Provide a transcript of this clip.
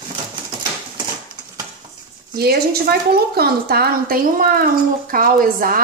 E aí a gente vai colocando, tá? Não tem um local exato.